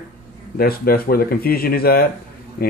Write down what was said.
That's where the confusion is at.